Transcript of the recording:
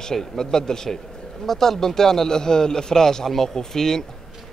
شيء، ما تبدل شيء. المطالب نتاعنا الافراج على الموقوفين.